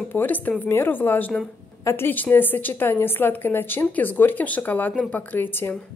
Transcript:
Пористым, в меру влажным. Отличное сочетание сладкой начинки с горьким шоколадным покрытием.